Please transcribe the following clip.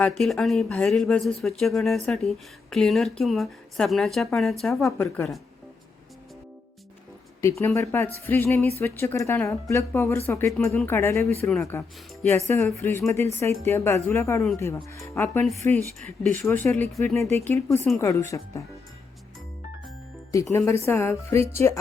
आतील आणि बाहेरील बाजू स्वच्छ करण्यासाठी क्लीनर किंवा साबणाच्या पाण्याचा वापर करा. Tip number 5, fridge नेहमी स्वच्छ करताना प्लग पॉवर सॉकेटमधून काढायला विसरू नका. यासह फ्रीजमधील साहित्य बाजूला काढून ठेवा. आपण फ्रीज डिशवॉशर लिक्विडने देखील पुसून काढू शकता. Tip number 6, फ्रीजचे.